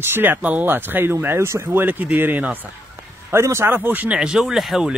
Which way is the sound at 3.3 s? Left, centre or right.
Right.